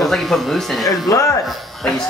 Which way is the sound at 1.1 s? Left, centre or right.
Left.